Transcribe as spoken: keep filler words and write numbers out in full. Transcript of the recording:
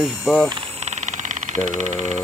Buff.